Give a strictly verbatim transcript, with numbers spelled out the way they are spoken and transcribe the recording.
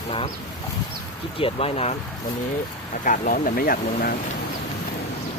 น้ำ ขี้เกียจว่ายน้ำวันนี้อากาศร้อนแต่ไม่อยากลงน้ำ